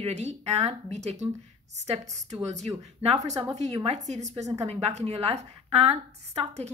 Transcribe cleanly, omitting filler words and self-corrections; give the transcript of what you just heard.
Ready and be taking steps towards you. Now, for some of you, you might see this person coming back in your life and start taking